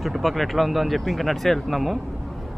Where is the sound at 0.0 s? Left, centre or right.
Centre.